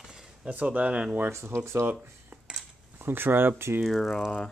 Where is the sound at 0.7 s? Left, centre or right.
Right.